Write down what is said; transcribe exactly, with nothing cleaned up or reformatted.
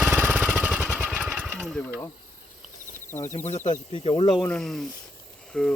심으면 되고요. 어, 지금 보셨다시피 이렇게 올라오는 그.